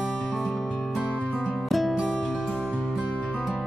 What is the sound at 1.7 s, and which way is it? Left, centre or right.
Music, centre.